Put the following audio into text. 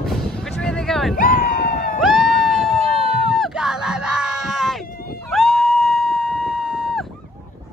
Which way are they going? Woo! Go Libby! Woo!